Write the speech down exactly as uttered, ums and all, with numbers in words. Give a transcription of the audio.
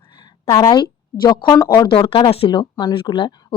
তারাই যখন ওর দরকার আছিল মানুষগুলার।